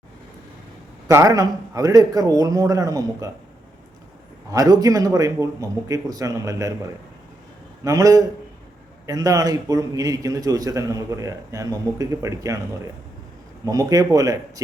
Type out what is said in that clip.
കാരണം അവരുടെയൊക്കെ റോൾ മോഡലാണ് മമ്മൂക്ക. ആരോഗ്യം എന്ന് പറയുമ്പോൾ മമ്മൂക്കയെക്കുറിച്ചാണ് നമ്മളെല്ലാവരും പറയുക. നമ്മൾ എന്താണ് ഇപ്പോഴും ഇങ്ങനെ ഇരിക്കുന്നത് ചോദിച്ചാൽ തന്നെ നമ്മൾ പറയുക, ഞാൻ മമ്മൂക്കയ്ക്ക് പഠിക്കുകയാണെന്ന് പറയാം. മമ്മൂക്കയെ പോലെ.